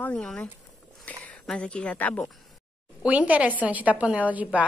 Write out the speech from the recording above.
Molinho, né? Mas aqui já tá bom. O interessante da panela de barro.